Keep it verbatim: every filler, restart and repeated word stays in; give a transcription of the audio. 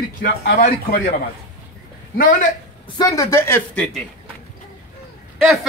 Abariko bariyamamaza none C N D D F D D. F.